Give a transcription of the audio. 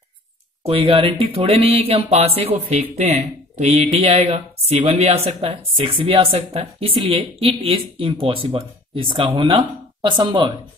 कोई गारंटी थोड़े नहीं है कि हम पासे को फेंकते हैं तो 8 ही आएगा, 7 भी आ सकता है, 6 भी आ सकता है, इसलिए it is impossible, इसका होना असंभव है।